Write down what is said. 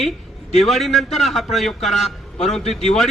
दिवाळीनंतर हा प्रयोग करा, परंतु दिवाळी.